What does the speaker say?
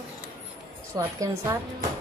स्वाद के अनुसार।